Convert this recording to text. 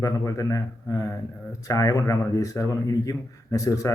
പറഞ്ഞ പോലെ തന്നെ ചായ കൊണ്ടുവരാൻ പറഞ്ഞു. ജേസി സാർ പറഞ്ഞു എനിക്കും നസീർ സാർ.